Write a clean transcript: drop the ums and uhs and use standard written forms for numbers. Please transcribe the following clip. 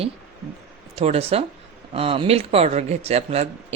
थोडंसं milk powder घ्यायचं आहे आपल्याला.